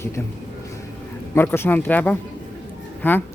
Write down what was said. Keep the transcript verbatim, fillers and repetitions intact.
Їдемо. Марко, що нам треба? Га?